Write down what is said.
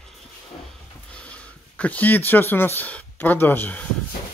Какие сейчас у нас продажи?